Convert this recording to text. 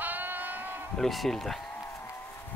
Люсильда.